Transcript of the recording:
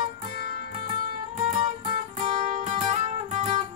(no speech)